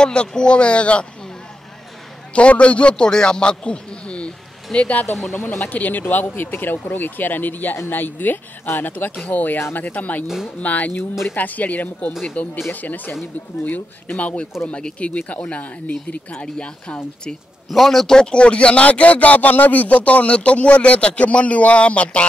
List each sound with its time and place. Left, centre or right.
0.0 s a man's voice: centre
2.3 s a man's voice: left
5.3 s speech: left
10.2 s speech: centre
10.6 s a man's voice: left
17.6 s a man's voice: centre; by 22.2 s left